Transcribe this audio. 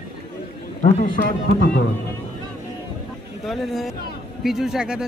দুটি শট দুটি গোল। দলের হয়ে পীযূষ একাদশ।